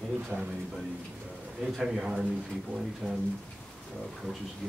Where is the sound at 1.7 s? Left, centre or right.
Centre.